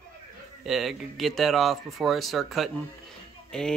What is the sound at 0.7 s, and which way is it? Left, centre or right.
Speech, centre.